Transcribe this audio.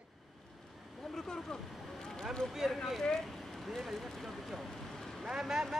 Ma'am रुको रुको, ma'am रुकिए रुकिए, पीछे आओ। Ma'am ma'am.